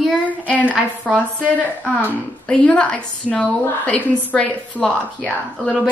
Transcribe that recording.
Here, and I frosted, like you know that like snow that you can spray, flock, yeah, a little bit.